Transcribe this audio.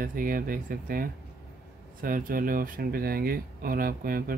जैसे कि आप देख सकते हैं, सर्च वाले ऑप्शन पे जाएंगे और आपको यहाँ पर।